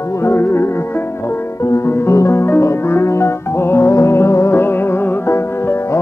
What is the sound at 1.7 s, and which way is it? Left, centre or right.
Music, left.